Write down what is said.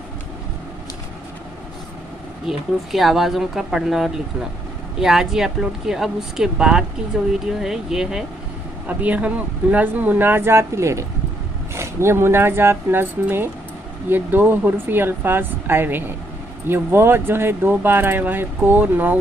ये हुरूफ की आवाज़ों का पढ़ना और लिखना, ये आज ही अपलोड किया। अब उसके बाद की जो वीडियो है ये है, अब ये हम नज़्म मुनाजात ले रहे। ये मुनाजात नज़्म में ये दो हुर्फी अल्फाज आए हुए हैं। ये वो जो है दो बार आया हुआ है, को नौ।